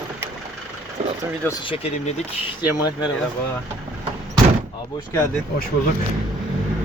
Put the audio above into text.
Tanıtım videosu çekelim dedik. Cemal merhaba. Merhaba. Abi hoş geldin. Hoş bulduk.